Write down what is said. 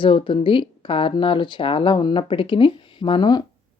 అవుతుంది. కారణాలు చాలా ఉన్నప్పటికీ మనం.